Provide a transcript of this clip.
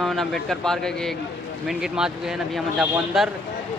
हमन अम्बेडकर पार्क के main gate में आ चुके हैं। अभी हमन जाबो अंदर।